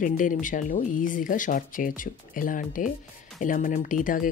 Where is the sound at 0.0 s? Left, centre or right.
Left.